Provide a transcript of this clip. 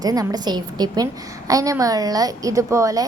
നമ്മുടെ safety pin അതിന് മുകളിൽ ഇതുപോലെ.